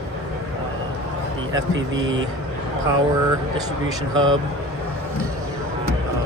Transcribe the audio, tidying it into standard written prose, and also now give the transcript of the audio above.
The FPV power distribution hub.